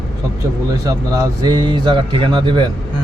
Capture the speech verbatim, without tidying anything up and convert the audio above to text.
সবচেয়ে ভুল হয়েছে আপনারা যেই জায়গার ঠিকানা দিবেন।